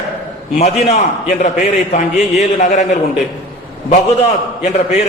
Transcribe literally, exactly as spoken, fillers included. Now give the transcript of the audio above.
Medina என்ற பெயரை தாங்கிய ஏழு நகரங்கள் உண்டு. பகுதாத் என்ற பெயரை.